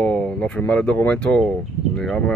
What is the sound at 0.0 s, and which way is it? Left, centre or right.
Speech, left.